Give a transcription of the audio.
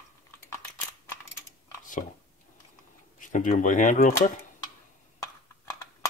So, just going to do them by hand real quick.